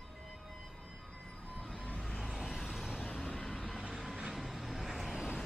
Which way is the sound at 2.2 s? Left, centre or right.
Centre.